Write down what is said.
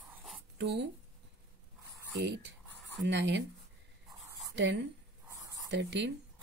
2, 8, 9, 10, 13.